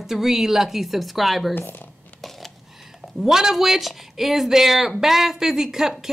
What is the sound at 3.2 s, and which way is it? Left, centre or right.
Speech, centre.